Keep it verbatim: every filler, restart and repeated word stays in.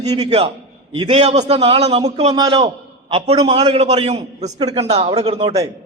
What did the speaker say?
ജീവിക്കുക. ഇതേ അവസ്ഥ നാളെ നമുക്ക് വന്നാലോ? അപ്പോഴും ആളുകൾ പറയും, റിസ്ക് എടുക്കണ്ട, അവിടെ കിടന്നോട്ടെ.